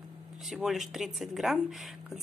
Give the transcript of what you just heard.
Всего лишь 30 грамм.